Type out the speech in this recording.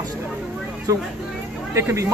So it can be